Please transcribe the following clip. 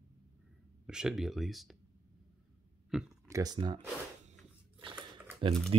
There should be at least. Guess not. Then